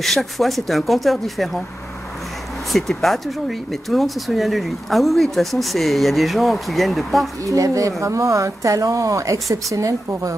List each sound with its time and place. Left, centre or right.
0.0 s speech: centre
2.7 s speech: centre
7.4 s speech: right